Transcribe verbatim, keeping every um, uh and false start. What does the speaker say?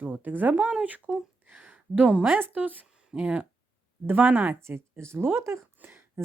Злотих за баночку. Доместос дванадцять злотих.